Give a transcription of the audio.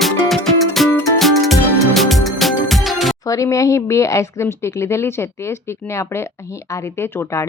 ફરી મેં અહીં બે ice cream stick લીધેલી છે, તે સ્ટીકને આપણે અહીં આ રીતે ચોંટાડી.